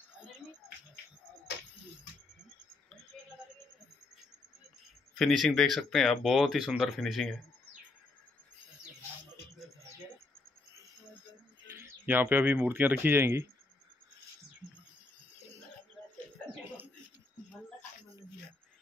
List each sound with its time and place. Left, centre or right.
5.3 s speech: centre
11.6 s speech: right